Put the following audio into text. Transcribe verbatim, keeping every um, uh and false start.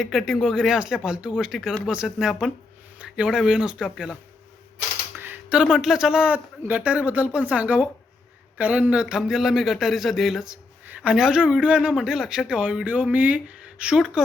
Cutting वगैरे असल्या फालतू गोष्टी करत बसत नाही आपण, एवढा वेळ नसतो आपल्याला. तर म्हटलं चला गटारीबद्दल पण सांगावं, कारण थंबनेलला मी गटारीचं देईलच. आणि हा जो व्हिडिओ आहे ना, म्हणजे लक्षात ठेवा, व्हिडिओ मी शूट.